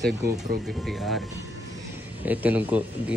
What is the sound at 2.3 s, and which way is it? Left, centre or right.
Speech, centre.